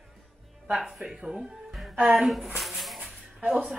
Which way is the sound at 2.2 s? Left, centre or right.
Centre.